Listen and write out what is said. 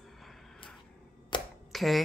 Okay.